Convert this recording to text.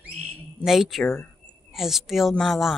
Nature has filled my life.